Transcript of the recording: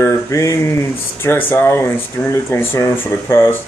Being stressed out and extremely concerned for the past